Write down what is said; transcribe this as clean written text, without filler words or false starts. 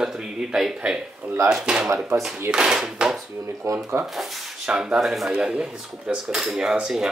3D type है। और last में हमारे पास ये pencil box unicorn का शानदार है ना यार ये। इसको प्रेस करें तो यहाँ से।